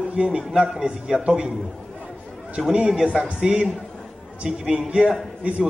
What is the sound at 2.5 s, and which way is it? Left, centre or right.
Speech, centre.